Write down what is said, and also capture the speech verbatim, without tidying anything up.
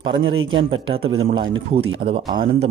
പറഞ്ഞറിയിക്കാൻ പറ്റാത്ത വിധമുള്ള അനുഭൂതി അഥവാ ആനന്ദം.